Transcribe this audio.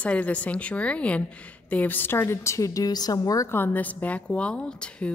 Side of the sanctuary, and they have started to do some work on this back wall to